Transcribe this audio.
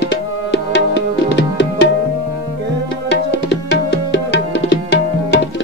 (no speech)